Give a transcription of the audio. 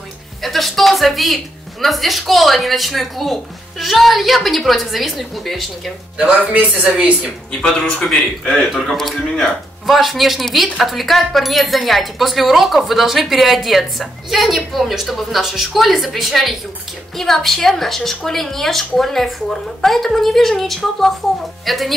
Это что за вид? У нас здесь школа, а не ночной клуб. Жаль, я бы не против зависнуть в клубешнике. Давай вместе зависнем. И подружку бери. Эй, только после меня. Ваш внешний вид отвлекает парней от занятий. После уроков вы должны переодеться. Я не помню, чтобы в нашей школе запрещали юбки. И вообще в нашей школе нет школьной формы, поэтому не вижу ничего плохого. Это не